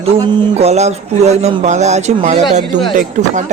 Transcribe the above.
দুম গলা পুরো একদম বাঁধা আছে, মাদাটার দুমটা একটু ফাটা।